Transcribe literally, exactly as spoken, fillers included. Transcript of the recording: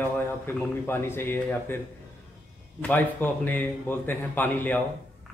आओ, या फिर मम्मी पानी चाहिए, या फिर वाइफ को अपने बोलते हैं पानी ले आओ।